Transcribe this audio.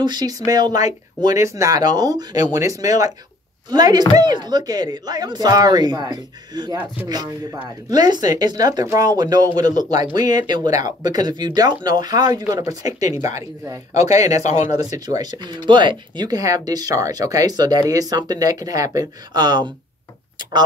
She smell like when it's not on and when it smell like. Ladies, please look at it. Like, I'm sorry. You got to learn your body. Listen, it's nothing wrong with knowing what it looked like when and without. Because if you don't know, how are you going to protect anybody? Exactly. Okay, and that's a whole nother situation. But you can have discharge, okay? So that is something that can happen.